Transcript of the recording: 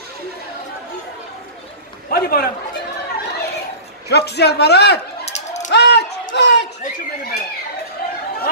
Hadi Baran. Çok güzel Baran. Kaç kaç. Koçum benim be.